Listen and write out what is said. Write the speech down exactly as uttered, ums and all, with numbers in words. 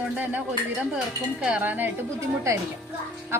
അതുകൊണ്ട് തന്നെ ഒരുവിധം പേർക്കും കയറാനായിട്ട് ബുദ്ധിമുട്ടായിരിക്കും.